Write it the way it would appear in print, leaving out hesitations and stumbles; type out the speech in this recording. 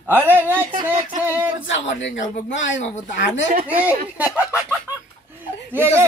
Alright, next, next, next. Unsa man ni nga pagmahay mapuntaan eh. Sige.